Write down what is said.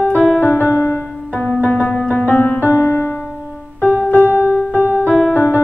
(no speech)